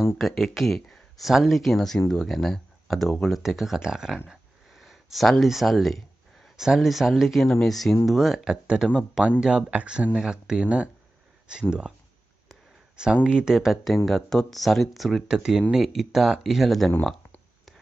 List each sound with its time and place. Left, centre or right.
0.2 s speech: centre
3.4 s speech: centre
4.3 s a sound: centre
5.4 s speech: centre
12.9 s speech: centre
15.2 s speech: centre